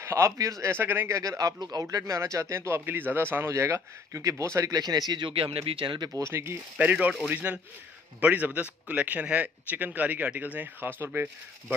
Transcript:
आप व्यूअर्स ऐसा करें कि अगर आप लोग आउटलेट में आना चाहते हैं तो आपके लिए ज़्यादा आसान हो जाएगा, क्योंकि बहुत सारी कलेक्शन ऐसी है जो कि हमने अभी चैनल पे पोस्ट नहीं की। पेरीडॉट ओरिजिनल बड़ी ज़बरदस्त कलेक्शन है, चिकनकारी के आर्टिकल्स हैं, खासतौर पे।